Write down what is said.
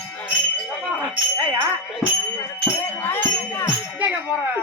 ஏய்யா, எங்க போற?